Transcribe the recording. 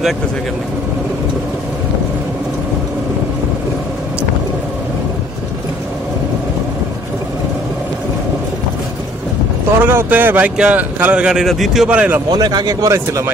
দেখতেছে কেমনি। তরগাঁওতে বাইক খালার গাড়িটা দ্বিতীয়বার এলাম, অনেক আগে একবার আইছিলাম।